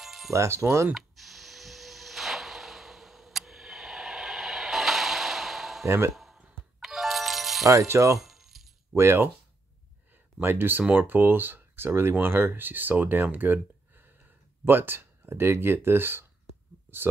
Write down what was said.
Last one. Damn it. All right, y'all. Well, might do some more pulls because I really want her. She's so damn good. But I did get this.